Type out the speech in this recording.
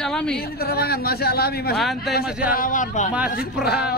Alami. Ini Trawangan masih alami, masih Pantai masih perawan, Bang. Masih perawan.